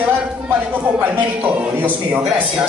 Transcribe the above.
Llevar un panetón con palmera y todo, Dios mío, gracias.